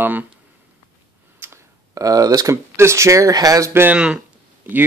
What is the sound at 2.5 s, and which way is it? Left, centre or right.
Speech, right.